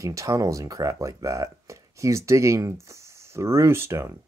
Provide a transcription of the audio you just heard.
Tunnels and crap like that. He's digging through stone.